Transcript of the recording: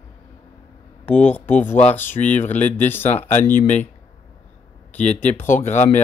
Pour pouvoir suivre les dessins animés qui étaient programmés.